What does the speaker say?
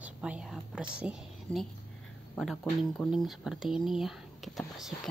Supaya bersih nih, pada kuning-kuning seperti ini ya, kita bersihkan.